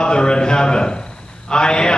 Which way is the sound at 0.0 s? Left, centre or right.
Left.